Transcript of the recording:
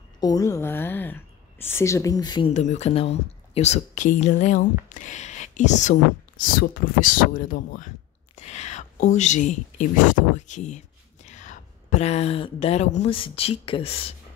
Olá, seja bem-vindo ao meu canal. Eu sou Keila Leão e sou sua professora do amor. Hoje eu estou aqui para dar algumas dicas.